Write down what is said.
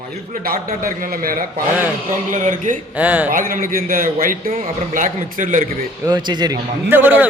இது ஃபுல்லா dot tata இருக்கு நல்லா மேல. பாதி பிரவுன் கலர்ல இருக்கு, பாதி நம்மளுக்கு இந்த ஒயிட்டும் அப்புறம் பிளாக் மிக்சர்ல இருக்குது. ஓ சரி சரி. இந்த ஒரு.